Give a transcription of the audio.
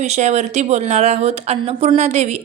विषयावरती बोलणार आहोत. अन्नपूर्णा देवी.